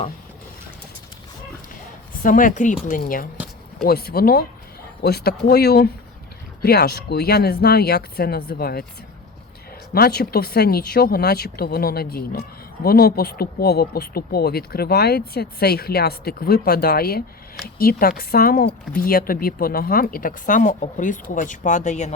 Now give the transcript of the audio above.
Саме кріплення, ось воно, ось такою пряжкою. Я не знаю, як це називається. Начебто все нічого, начебто воно надійно. Воно поступово-поступово відкривається, цей хлястик випадає і так само б'є тобі по ногам, і так само оприскувач падає на.